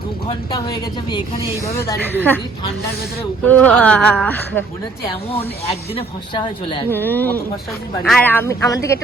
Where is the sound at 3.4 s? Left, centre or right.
Centre.